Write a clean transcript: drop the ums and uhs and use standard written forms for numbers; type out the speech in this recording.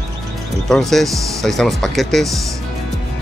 Entonces, ahí están los paquetes.